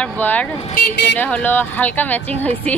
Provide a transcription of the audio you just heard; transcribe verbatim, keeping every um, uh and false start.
বর দুজনে হলো হালকা ম্যাচিং হয়েছি।